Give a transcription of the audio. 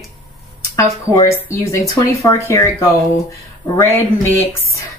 Of course, using 24 karat gold, red mix.